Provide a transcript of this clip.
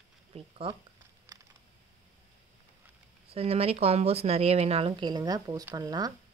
Peacock. So இந்த மாதிரி combos நிறைய வேணாலும் கேளுங்க, போஸ்ட் பண்ணலாம்.